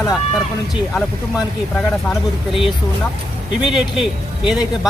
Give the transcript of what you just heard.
తరపు నుంచి వాళ్ళ కుటుంబానికి ప్రగాఢ సానుభూతి తెలియజేస్తూ ఉన్నాం. ఇమీడియట్లీ ఏదైతే